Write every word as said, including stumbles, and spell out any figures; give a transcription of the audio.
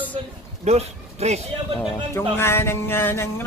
Dos, tres. Oo. Chung nga nang nga nang.